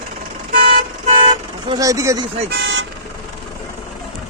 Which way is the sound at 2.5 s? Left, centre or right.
Right.